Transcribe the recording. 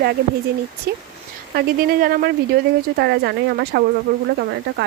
আগে ভেজে নিচ্ছি। আগের দিনে যারা আমার ভিডিও দেখেছো তারা জানোই আমার সাবুর পাঁপড়গুলো কেমন একটা।